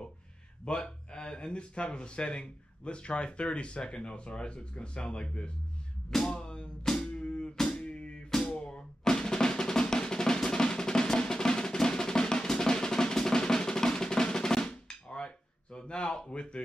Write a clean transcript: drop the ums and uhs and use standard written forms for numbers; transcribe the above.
But in this type of a setting, let's try 30-second notes, all right? So it's going to sound like this. 1, 2, 3, 4. All right, so now with the